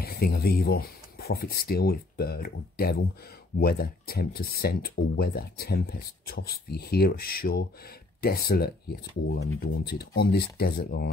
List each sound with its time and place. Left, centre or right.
0.0 s speech: left